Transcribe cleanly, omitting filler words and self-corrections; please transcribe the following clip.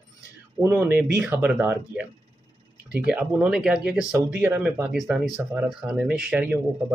उन्होंने भी ख़बरदार किया। ठीक है, अब उन्होंने क्या किया कि सऊदी अरब में पाकिस्तानी सफारत खाने ने शहरियों को खबर।